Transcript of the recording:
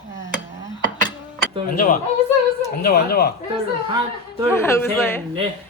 앉아봐. 앉아봐, 앉아봐. 둘, 하나, 둘, 셋, 넷.